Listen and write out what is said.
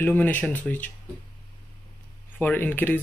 Illumination switch for increase.